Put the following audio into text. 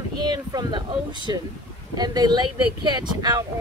In from the ocean and they lay their catch out.